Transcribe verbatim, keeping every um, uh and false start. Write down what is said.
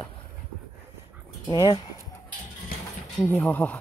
Nee. Ja.